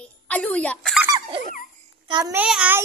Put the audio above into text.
Aluya. Kami ay